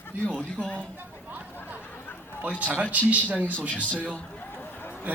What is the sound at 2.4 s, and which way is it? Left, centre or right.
A man's voice, right.